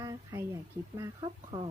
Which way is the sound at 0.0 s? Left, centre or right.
Centre.